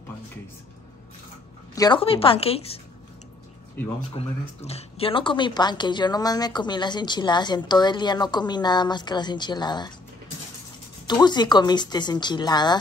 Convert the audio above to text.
Pancakes. Yo no comí pancakes. Y vamos a comer esto. Yo no comí pancakes, yo nomás me comí las enchiladas. En todo el día no comí nada más que las enchiladas. Tú sí comiste enchiladas.